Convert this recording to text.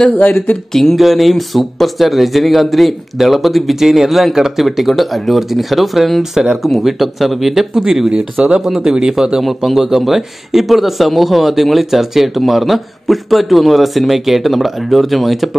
കാര്യത്തിൽ കിങ്കാനെയും super star രജനീകാന്തിനെയും Thalapathy വിജയിനെയും എല്ലാം കടത്തി വെട്ടിക്കൊണ്ട് അല്ലു അർജുൻ. ഹലോ ഫ്രണ്ട്സ്, എല്ലാവർക്കും മൂവി ടോക്ക് സർവീന്റെ പുതിയൊരു വീഡിയോ ഇട്ട് സാധാ ഇന്നത്തെ വീഡിയോ ഭാഗത്ത് നമ്മൾ പങ്കുവെക്കാൻ പോകുന്നത് ഇപ്പോഴത്തെ സമൂഹ മാധ്യമങ്ങളിൽ ചർച്ചയായിട്ട് മാറുന്ന പുഷ്പ 2 എന്ന് പറയുന്ന സിനിമയ്ക്കായിട്ട് നമ്മുടെ അല്ലു അർജുൻ വാങ്ങിച്ച